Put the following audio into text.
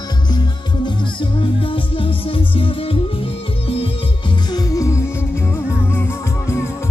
Cuando tú sientas la ausencia de mí, cariño.